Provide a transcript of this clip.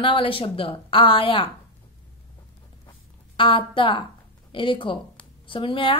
वाले शब्द आया, आता, ये देखो, समझ में आया?